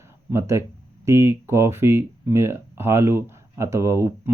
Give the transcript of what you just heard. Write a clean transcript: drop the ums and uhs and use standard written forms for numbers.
ಮತ್ತು tea, coffee, ಹಾಲು ಅಥವಾ ಉಪ್ಮಾ.